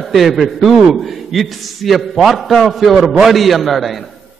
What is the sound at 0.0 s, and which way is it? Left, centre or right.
A man's voice, centre.